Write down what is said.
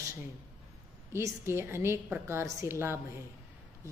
हैं। इसके अनेक प्रकार से लाभ हैं।